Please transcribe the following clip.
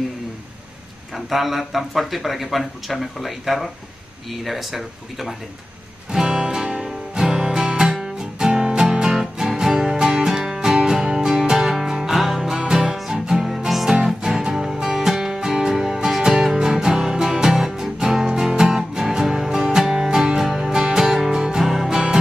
Cantarla tan fuerte para que puedan escuchar mejor la guitarra, y la voy a hacer un poquito más lenta. Ama si quieres ser feliz, ama.